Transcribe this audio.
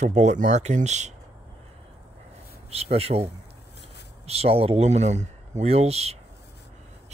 Bullet markings, special solid aluminum wheels.